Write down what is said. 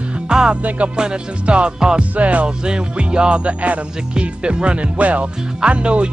I think our planets and stars are cells, and we are the atoms that keep it running well. I know.